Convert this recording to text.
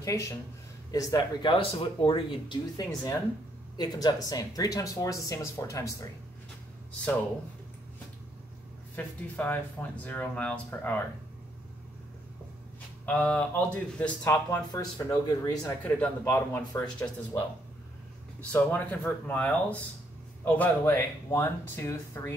Is that regardless of what order you do things in, it comes out the same. 3 times 4 is the same as 4 times 3. So 55.0 miles per hour. I'll do this top one first for no good reason. I could have done the bottom one first just as well. So I want to convert miles. Oh, by the way, 1, 2, 3,